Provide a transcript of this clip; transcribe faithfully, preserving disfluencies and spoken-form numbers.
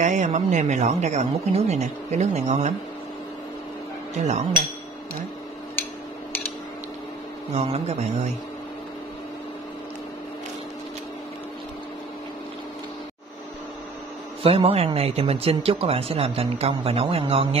Cái mắm nêm này lõn ra, các bạn múc cái nước này nè, cái nước này ngon lắm. Cái lõn ra. Đó. Ngon lắm các bạn ơi. Với món ăn này thì mình xin chúc các bạn sẽ làm thành công và nấu ăn ngon nha.